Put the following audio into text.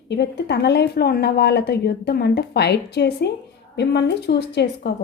ఈ వ్యక్తి తన లైఫ్లో ఉన్న వాళ్ళతో యుద్ధం అంటే ఫైట్ చేసి మిమ్మల్ని చూస్ చేసుకోవచ్చు.